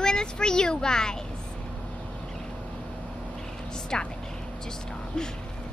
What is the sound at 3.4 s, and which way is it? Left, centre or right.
Vehicle, centre.